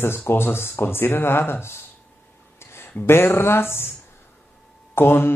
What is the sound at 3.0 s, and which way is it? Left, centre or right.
Speech, left.